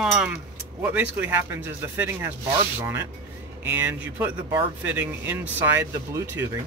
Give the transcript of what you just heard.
What basically happens is the fitting has barbs on it, and you put the barb fitting inside the blue tubing.